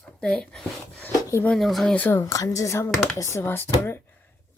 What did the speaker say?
네, 이번 영상에서는 간즈 3으로 S마스터를.